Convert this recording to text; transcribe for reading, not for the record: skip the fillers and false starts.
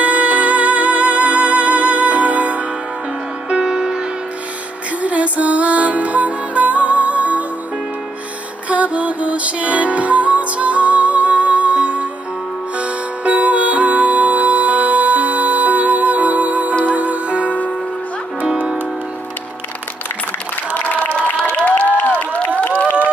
그래서 한 번 더 가보고 싶어져.